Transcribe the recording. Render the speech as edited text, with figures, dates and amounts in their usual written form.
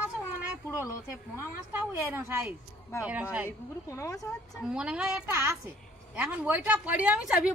মাছও মনে হয় পুরো সে পোনা মাছটাও এরম সাইজ, এরম সাইজ। পুকুরে পোনা মাছ হচ্ছে মনে হয় একটা আছে। এখন ওইটা পড়ি আমি চাবি।